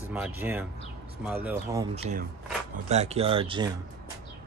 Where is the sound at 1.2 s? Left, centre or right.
Centre.